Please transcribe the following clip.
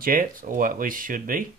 Jets, or at least should be.